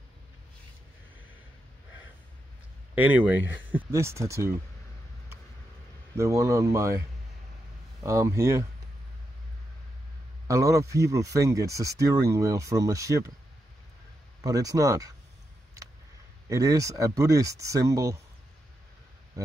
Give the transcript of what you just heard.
Anyway, this tattoo, the one on my arm here, a lot of people think it's a steering wheel from a ship, but it's not. It is a Buddhist symbol.